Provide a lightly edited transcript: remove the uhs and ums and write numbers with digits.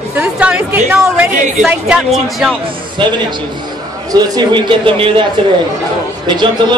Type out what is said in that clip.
So this dog is getting all ready and psyched up to jump. 7 inches. So let's see if we can get them near that today. They jumped a little.